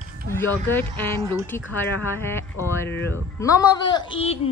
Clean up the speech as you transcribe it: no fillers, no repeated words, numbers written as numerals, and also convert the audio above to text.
Yogurt and रोटी खा रहा है और Mama will eat.